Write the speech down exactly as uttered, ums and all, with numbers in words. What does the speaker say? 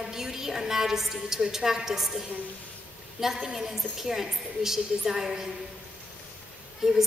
Beauty or majesty to attract us to him, nothing in his appearance that we should desire him. He was